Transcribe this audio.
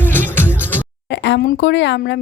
এমন করে আমরা।